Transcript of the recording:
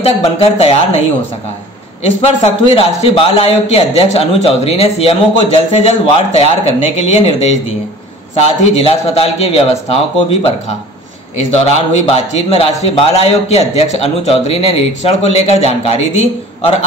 तक बनकर तैयार नहीं हो सका है। इस पर सख्त हुई राष्ट्रीय बाल आयोग के अध्यक्ष अनु चौधरी ने सीएमओ को जल्द से जल्द वार्ड तैयार करने के लिए निर्देश दिए। साथ ही जिला अस्पताल की व्यवस्थाओं को भी परखा। इस दौरान हुई बातचीत में राष्ट्रीय बाल आयोग के अध्यक्ष अनु चौधरी ने निरीक्षण को लेकर जानकारी दी और।